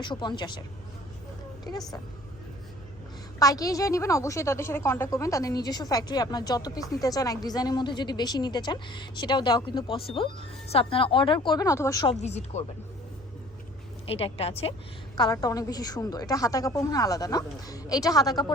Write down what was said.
150-এর, ঠিক আছে? পাইকারি যারা নেবেন অবশ্যই তাদের সাথে কন্ট্যাক্ট করবেন, তাদের নিজস্ব ফ্যাক্টরি। আপনার যত পিস নিতে চান, এক ডিজাইনের মধ্যে যদি বেশি নিতে চান সেটাও দেওয়া কিন্তু পসিবল। সো আপনারা অর্ডার করবেন অথবা শপ ভিজিট করবেন। এটা একটা আছে, কালারটা অনেক বেশি সুন্দর। এটা হাতা কাপড় মনে হয় আলাদা না? এটা হাতা কাপড়।